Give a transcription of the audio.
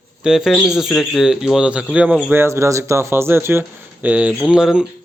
DF'miz de sürekli yuvada takılıyor ama bu beyaz birazcık daha fazla yatıyor. Bunların